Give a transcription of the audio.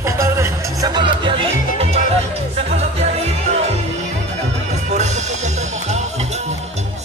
Compadre, sacoloteadito, compadre, sacoloteadito. Es por eso que siempre mojado.